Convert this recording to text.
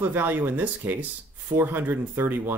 Value in this case, 431.